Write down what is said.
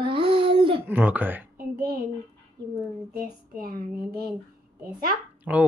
Okay. And then you move this down and then this up. Oh.